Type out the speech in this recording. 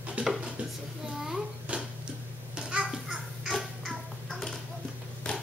So that. Ow, ow, ow, ow, ow, ow.